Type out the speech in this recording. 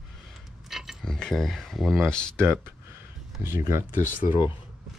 Okay, one last step is you got this little